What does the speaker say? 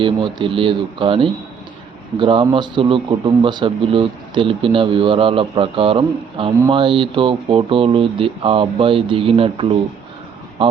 ఏమో తెలియదు కానీ గ్రామస్తులు, కుటుంబ సభ్యులు తెలిపిన వివరాల ప్రకారం అమ్మాయితో ఫోటోలు ఆ అబ్బాయి దిగినట్లు. ఆ.